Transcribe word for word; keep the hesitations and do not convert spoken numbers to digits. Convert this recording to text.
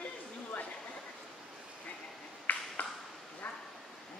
Nhưng mà.